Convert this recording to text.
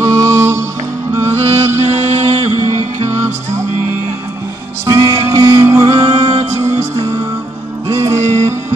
Mother Mary comes to me, speaking words of wisdom, let it.